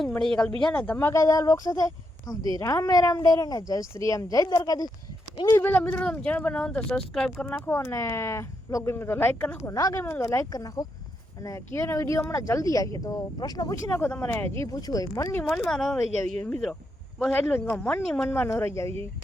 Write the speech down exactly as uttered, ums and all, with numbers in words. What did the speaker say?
મળીએ કાલ બીજાના ધમાકેદાર બ્લોગ સાથે. તો રામે રામ ડેરે ને જય શ્રી રામ, જય દ્વારકાધીશ. એની પહેલાં મિત્રો, તમે ચેનલ બનાવો તો સબસ્ક્રાઈબ કરી નાખો અને બ્લોગ ગમે તો લાઈક કરી નાખો, ના ગમે તો લાઈક કરી નાખો. અને ક્યુએનો વિડીયો હમણાં જલ્દી આવીએ, તો પ્રશ્ન પૂછી નાખો, તમારે જે પૂછવું હોય. મનની મનમાં ન રહી જવી જોઈએ મિત્રો, બસ એટલું જ કહું, મનની મનમાં ન રહી જવી જોઈએ.